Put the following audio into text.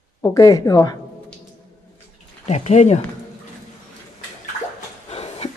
Ok, được rồi. Đẹp thế nhỉ.